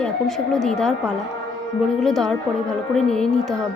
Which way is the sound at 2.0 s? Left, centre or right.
Centre.